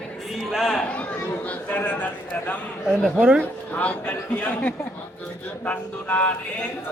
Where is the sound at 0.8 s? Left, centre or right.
Centre.